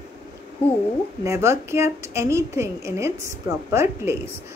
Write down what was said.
Who never kept anything in its proper place.